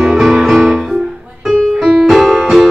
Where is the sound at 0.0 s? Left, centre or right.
Centre.